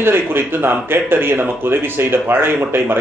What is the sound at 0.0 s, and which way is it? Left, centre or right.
A man's voice, right.